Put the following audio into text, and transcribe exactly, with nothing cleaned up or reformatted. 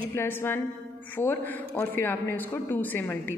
Plus one four, और फिर आपने उसको टू से मल्टीप्लाई।